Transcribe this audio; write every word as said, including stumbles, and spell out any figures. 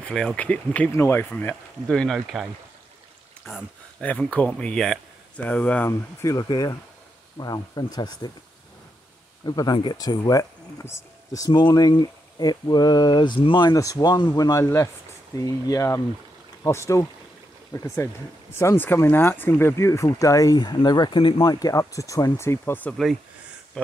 Hopefully I'll keep, I'm keeping away from it. I'm doing okay. Um, they haven't caught me yet. So um, if you look here, wow, fantastic. Hope I don't get too wet, because this morning it was minus one when I left the um, hostel. Like I said, the sun's coming out. It's gonna be a beautiful day, and they reckon it might get up to twenty possibly.